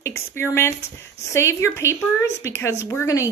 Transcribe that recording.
Experiment. Save your papers because we're going to